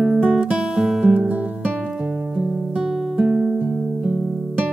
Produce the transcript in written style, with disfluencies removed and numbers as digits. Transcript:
(no speech)